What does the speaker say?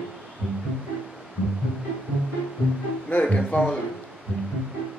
என்னது கன்ஃபார்மாக சொல்லு.